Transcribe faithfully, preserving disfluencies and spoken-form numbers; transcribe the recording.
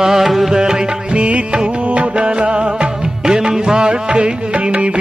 ஆறுதலை நீ கூறலாம். என் வாழ்க்கை இனி.